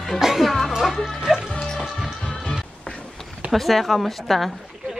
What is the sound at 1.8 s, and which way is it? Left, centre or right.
Music, centre.